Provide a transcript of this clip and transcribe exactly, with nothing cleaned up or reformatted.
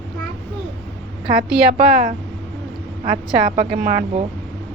খাতি আপা। আচ্ছা, আপাকে মারবো।